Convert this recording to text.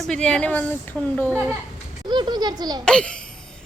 ബിരിയാണി വന്നിട്ടുണ്ടോ? കിട്ടും വിചാരിച്ചല്ലേ?